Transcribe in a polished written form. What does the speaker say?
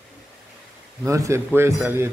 No se puede salir.